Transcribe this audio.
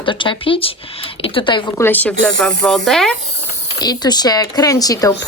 Doczepić. I tutaj w ogóle się wlewa wodę. I tu się kręci tą.